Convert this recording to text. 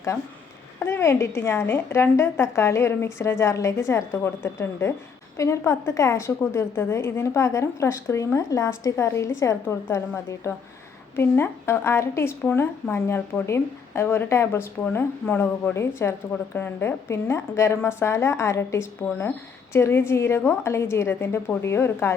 അതിന് വേണ്ടിയിട്ട് ഞാൻ 2 തക്കാളി ഒരു മിക്സിയുടെ ജാറിലേക്ക് ചേർത്ത് കൊടുത്തിട്ടുണ്ട്. പിന്നെ ഒരു 10 കാഷ്യൂ കുതിർത്തത്. ഇതിന് പകരം fresh cream last കറിയിൽ ചേർത്ത് കൊടുത്താലും മതി കേട്ടോ. പിന്നെ അര ടീസ്പൂണ് മഞ്ഞൾപ്പൊടിയും ഒരു ടേബിൾ സ്പൂണ് മുളക് പൊടി ചേർത്ത് കൊടുക്കുന്നുണ്ട്. പിന്നെ ഗരം മസാല അര ടീസ്പൂണ്, ചെറിയ ജീരകമോ അല്ലെങ്കിൽ ജീരകത്തിന്റെ പൊടിയോ ഒരു കാൽ.